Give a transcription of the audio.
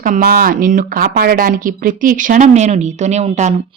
అమ్మా, నిన్ను కాపాడడానికి ప్రతి క్షణం నేను నీతోనే ఉంటాను.